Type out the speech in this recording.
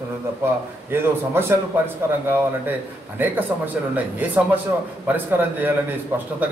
తప్ప ఏదో సమస్యలు పరిష్కారం కావాలంటే అనేక సమస్యలు ఉన్నాయి. ఏ సమస్య పరిష్కారం చేయాలని స్పష్టత.